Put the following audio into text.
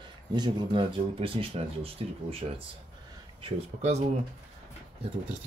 Нижний грудной отдел и поясничный отдел. 4 получается. Еще раз показываю. Это вот.